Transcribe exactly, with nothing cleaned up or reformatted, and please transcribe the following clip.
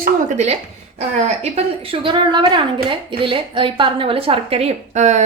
നമുക്കിതിൽ ഇപ്പം ഷുഗർ ഉള്ളവരാണെങ്കിൽ ഇതിൽ ഈ പറഞ്ഞ പോലെ ശർക്കരയും.